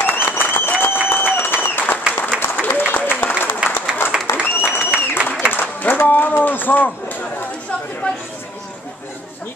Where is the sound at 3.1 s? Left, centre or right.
Left.